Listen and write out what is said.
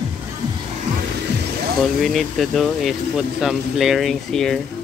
All we need to do is put some flarings here.